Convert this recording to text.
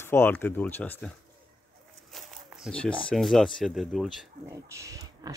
Foarte dulce astea. Deci e senzație de dulce. Deci,